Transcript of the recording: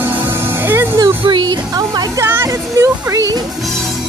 It is New Breed. Oh my god, it's New Breed.